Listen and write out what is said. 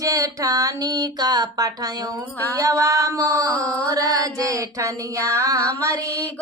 जेठानी का पठायूं पियवा मोर, जेठनिया हमारी।